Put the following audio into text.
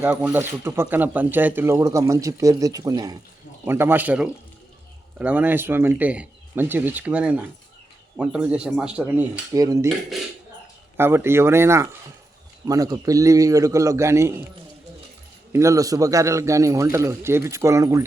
కాకుండా చుట్టుపక్కల పంచాయతీల్లో కూడా ఒక మంచి పేరు తెచ్చుకునే వంట మాస్టరు రమణయ్య స్వామి అంటే మంచి రుచికరమైన వంటలు చేసే మాస్టర్ అని పేరుంది. కాబట్టి ఎవరైనా మనకు పెళ్లి వేడుకల్లో కానీ ఇళ్ళల్లో శుభకార్యాలకు కానీ వంటలు చేయించుకోవాలనుకుంటే.